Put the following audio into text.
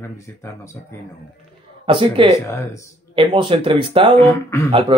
Visitarnos aquí, ¿no? Así que hemos entrevistado al